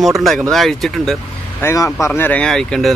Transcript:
Motor ഉണ്ടാക്കുമ്പോൾ അത് അഴിച്ചിട്ടുണ്ട്. അത് പറഞ്ഞുതരാം എങ്ങനെ അഴിക്കേണ്ടത്.